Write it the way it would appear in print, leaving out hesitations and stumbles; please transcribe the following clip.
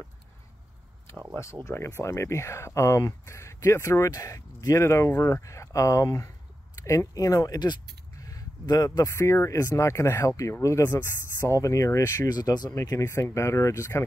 Oh, last little dragonfly maybe. Get through it, get it over. And you know, it just, the fear is not going to help you. It really doesn't solve any of your issues. It doesn't make anything better. It just kind of